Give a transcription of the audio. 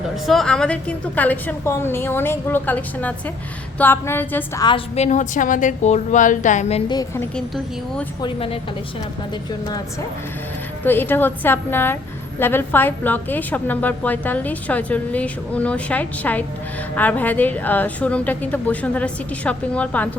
So আমাদের কিন্তু collection কম নেই, অনেকগুলো কালেকশন আছে। তো আপনারা জাস্ট আসবেন হচ্ছে আমাদের গোল্ড ওয়ার্ল্ড ডায়মন্ডে, এখানে কিন্তু হিউজ পরিমাণের কালেকশন আপনাদের জন্য আছে। তো এটা হচ্ছে আপনার লেভেল 5 ব্লকে, শপ নাম্বার 45, 46, 59, 60। আর ভাইয়াদের শোরুমটা কিন্তু বসুন্ধরা city shopping mall, পান্থ।